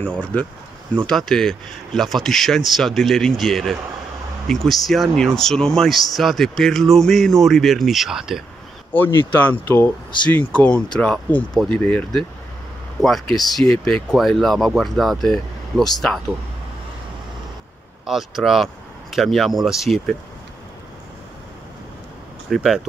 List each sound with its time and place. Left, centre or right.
0.0 s speech: centre
8.9 s speech: left
13.0 s speech: centre
13.7 s speech: centre
14.1 s speech: centre
18.0 s speech: centre
22.5 s speech: centre